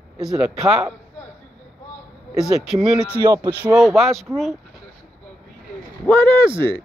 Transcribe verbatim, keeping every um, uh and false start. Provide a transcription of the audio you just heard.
Is it a cop? Is it a community on patrol watch group? What is it?